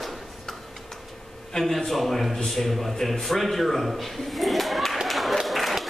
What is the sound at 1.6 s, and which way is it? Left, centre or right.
A man's voice, centre.